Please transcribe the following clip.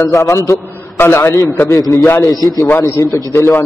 Saafamtu. Al-aliim, ka beek niyyaalee isiitii, waan isiin tolchitellee waan.